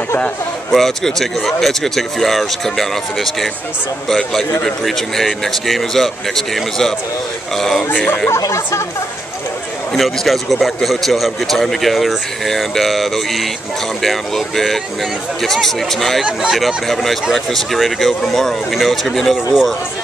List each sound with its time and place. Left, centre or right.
0.7 s a man's voice: centre
4.8 s a man's voice: centre
8.3 s speech: left
9.9 s a man's voice: centre